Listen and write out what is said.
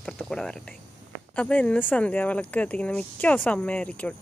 അപ്പുറത്ത് കൂടെ വരട്ടെ. അപ്പോൾ ഇന്ന് സന്ധ്യാവിളക്ക് കത്തിക്കുന്ന മിക്ക ദിവസം അമ്മയായിരിക്കും.